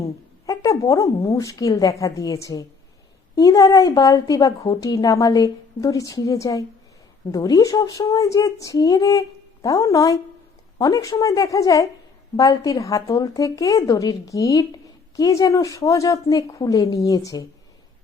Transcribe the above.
একটা বড় মুশকিল দেখা দিয়েছে। ইঁদারায় বালতি বা ঘটি নামালে দড়ি ছিঁড়ে যায়। দড়ি সবসময় যে ছিঁড়ে তাও নয়, অনেক সময় দেখা যায় বালতির হাতল থেকে দড়ির গিঁট কে যেন সযত্নে খুলে নিয়েছে।